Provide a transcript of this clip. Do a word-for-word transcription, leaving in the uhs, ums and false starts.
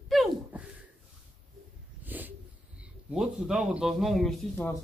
Вот сюда вот должно уместить у нас.